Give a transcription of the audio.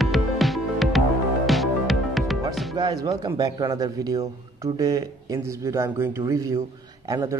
What's up guys, welcome back to another video. Today in this video I'm going to review another